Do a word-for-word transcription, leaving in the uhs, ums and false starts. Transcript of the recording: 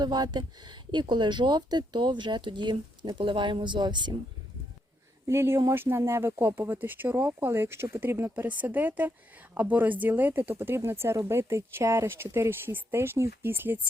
Поливати. І коли жовте, то вже тоді не поливаємо зовсім. Лілію можна не викопувати щороку, але якщо потрібно пересадити або розділити, то потрібно це робити через чотири-шість тижнів після.